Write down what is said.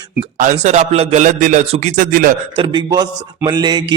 Answer आपलं गलत दिलं, चुकीचं दिलं, तर बिग बॉस म्हणले की.